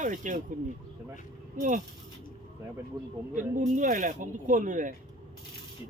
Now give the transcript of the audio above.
ได้เจอคุณนี่ ใช่ไหม โอ้ แต่เป็นบุญผมด้วย เป็นบุญด้วยแหละของทุกคนเลย จิต